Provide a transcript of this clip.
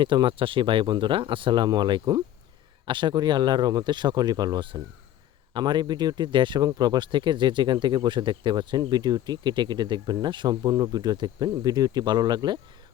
তো মাছ চাষি ভাই বন্ধুরা, আসসালামু আলাইকুম। আশা করি আল্লাহর রহমতে সকলেই ভালো আছেন। আমার এই ভিডিওটি দেশ এবং প্রবাস থেকে যে যেখান থেকে বসে দেখতে পাচ্ছেন, ভিডিওটি কেটে কেটে দেখবেন না, সম্পূর্ণ ভিডিও দেখবেন। ভিডিওটি ভালো লাগলে